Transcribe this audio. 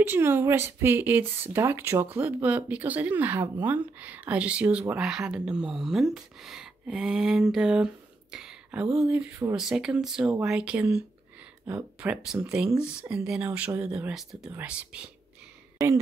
Original recipe, it's dark chocolate, but because I didn't have one, I just used what I had at the moment. And I will leave you for a second so I can prep some things, and then I'll show you the rest of the recipe. In